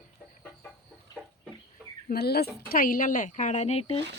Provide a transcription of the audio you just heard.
നല്ല സ്റ്റൈലല്ലേ കാണാനായിട്ട്.